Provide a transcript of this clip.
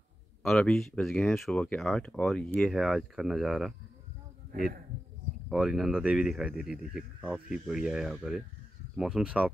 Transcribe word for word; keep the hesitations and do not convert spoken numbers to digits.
और अभी बज गए हैं सुबह के आठ और ये है आज का नज़ारा। ये और नंदा देवी दिखाई दे रही है, देखिए काफ़ी बढ़िया है यहाँ पर, मौसम साफ।